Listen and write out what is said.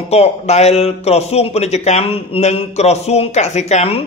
កកដែលក្រសួងពាណិជ្ជកម្មនិងក្រសួងកសិកម្ម។